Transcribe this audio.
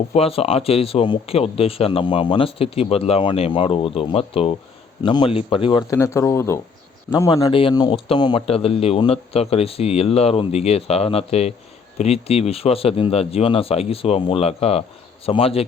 ಉಪವಾಸ ಆಚರಿಸುವ ಮುಖ್ಯ ಉದ್ದೇಶ ನಮ್ಮ ಮನಸ್ಥಿತಿ ಬದಲಾವಣೆ ಮಾಡುವುದು ಮತ್ತು ನಮ್ಮಲ್ಲಿ ಪರಿವರ್ತನೆ ತರುವುದು. ನಮ್ಮ ನಡೆಯನ್ನು ಉತ್ತಮ ಮಟ್ಟದಲ್ಲಿ ಉನ್ನತೀಕರಿಸಿ ಎಲ್ಲರೊಂದಿಗೆ ಸಹನತೆ, ಪ್ರೀತಿ, ವಿಶ್ವಾಸದಿಂದ ಜೀವನ ಸಾಗಿಸುವ ಮೂಲಕ ಸಮಾಜಕ್ಕೆ.